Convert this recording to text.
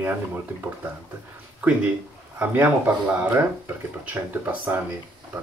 Anni molto importante. Quindi amiamo parlare, perché per 100 e passa anni.